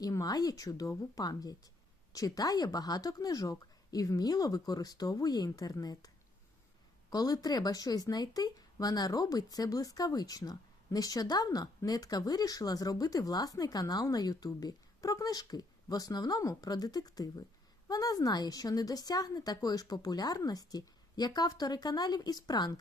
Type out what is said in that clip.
І має чудову пам'ять. Читає багато книжок і вміло використовує інтернет. Коли треба щось знайти, вона робить це блискавично. Нещодавно Нетка вирішила зробити власний канал на Ютубі про книжки, в основному про детективи. Вона знає, що не досягне такої ж популярності, як автори каналів із пранками.